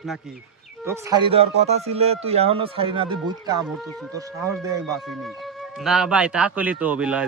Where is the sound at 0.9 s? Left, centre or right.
Centre.